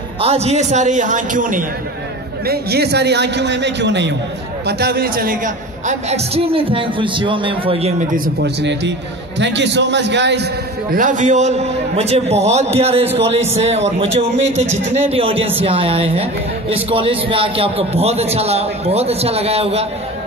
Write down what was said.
आज ये सारे यहाँ क्यों नहीं है, मैं ये सारे यहाँ क्यों है, मैं क्यों नहीं हूँ, पता भी नहीं चलेगा। I am extremely thankful Shiva ma'am for giving me this opportunity. Thank you so much guys, love you all. मुझे बहुत प्यार है इस कॉलेज से और मुझे उम्मीद है जितने भी ऑडियंस यहाँ आए हैं इस कॉलेज में आके आपको बहुत अच्छा लगा होगा।